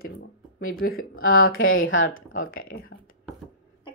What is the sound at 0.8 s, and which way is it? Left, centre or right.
Speech, left.